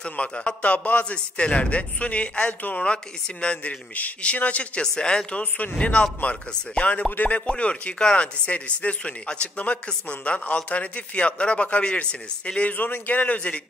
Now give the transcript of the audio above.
Satılmakta. Hatta bazı sitelerde Sony Elton olarak isimlendirilmiş. İşin açıkçası Elton Sony'nin alt markası. Yani bu demek oluyor ki garanti servisi de Sony. Açıklama kısmından alternatif fiyatlara bakabilirsiniz. Televizyonun genel özellikleri.